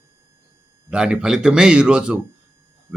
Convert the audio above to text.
దాని ఫలితమే ఈరోజు.